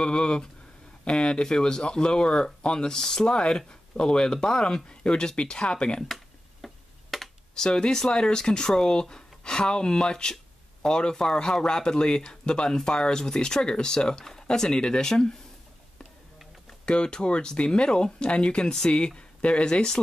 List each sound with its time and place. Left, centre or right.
0.0 s speech: left
6.0 s a sound: centre
7.5 s speech: centre
16.8 s speech: left